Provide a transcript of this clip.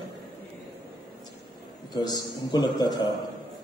Because उनको लगता था।